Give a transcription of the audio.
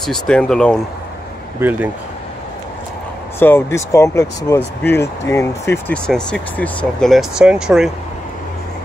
Standalone building. So this complex was built in 50s and 60s of the last century.